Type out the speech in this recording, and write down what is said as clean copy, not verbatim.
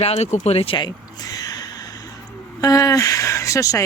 Брали купу речей. Що ще?